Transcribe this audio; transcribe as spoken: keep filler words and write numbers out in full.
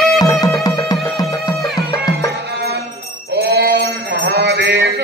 Om Mahadev.